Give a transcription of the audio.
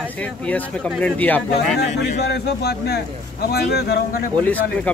से PS में complaint दी आप लोग? पुलिस वाले सब बाद में अब आए हुए घरों। पुलिस में।